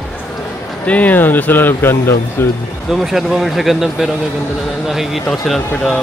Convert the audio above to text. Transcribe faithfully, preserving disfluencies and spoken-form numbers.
Damn, there's a lot of Gundams, dude. Doon masyado familiar sa Gundam pero ang gaganda na nakikita ko sila for the.